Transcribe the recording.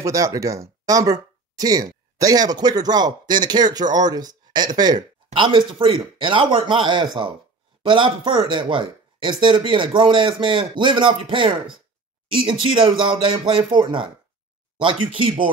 Without their gun. Number 10. They have a quicker draw than the caricature artist at the fair. I miss the freedom, and I work my ass off. But I prefer it that way. Instead of being a grown-ass man living off your parents, eating Cheetos all day and playing Fortnite. Like you keyboard.